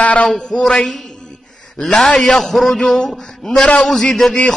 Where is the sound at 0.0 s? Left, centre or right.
Left.